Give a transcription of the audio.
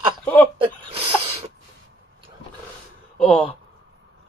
Oh.